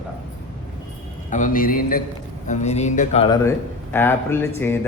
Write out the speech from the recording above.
അപ്പോൾ മിരീന്റെ കളറ് ഏപ്രിലിൽ ചെയ്ത.